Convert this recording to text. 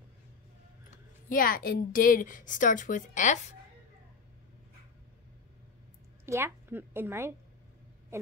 Yeah, and did starts with F. Yeah, in my.